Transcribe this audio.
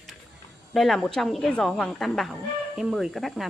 Đây là một trong những cái giò Hoàng Tam Bảo, em mời các bác ngắm.